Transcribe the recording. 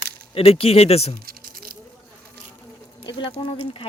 এটা কি খাইতেছো? এগুলা কোনোদিন খাই।